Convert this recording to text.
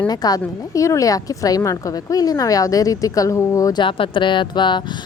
ಎಣ್ಣೆ ಕಾದ್ಮೇಲೆ ಈರುಳ್ಳಿ ಹಾಕಿ ಫ್ರೈ ಮಾಡ್ಕೋಬೇಕು. ಇಲ್ಲಿ ನಾವು ಯಾವುದೇ ರೀತಿ ಕಲ್ಲು ಹೂವು, ಜಾಪತ್ರೆ ಅಥವಾ.